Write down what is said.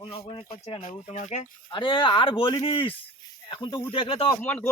অপমান করছে কেন ও তোমাকে? আরে আর বলিনিস, এখন তো ও দেখলে তো অপমান।